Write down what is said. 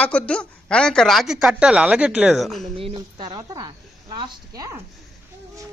రాకొద్దు, ఇంకా రాఖీ కట్టాలి, అలాగట్లేదు. నేను తర్వాత రాఖీ లాస్ట్కే.